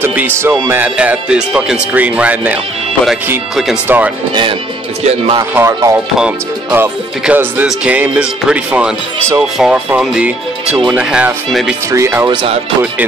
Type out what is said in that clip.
To be so mad at this fucking screen right now, but I keep clicking start and it's getting my heart all pumped up because this game is pretty fun so far from the 2.5, maybe 3 hours I've put in.